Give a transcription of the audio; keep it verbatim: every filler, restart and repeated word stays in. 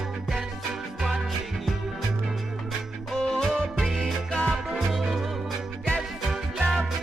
Guess who's watching you? Oh, peekaboo, guess who's loving?